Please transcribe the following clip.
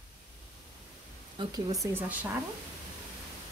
O que vocês acharam?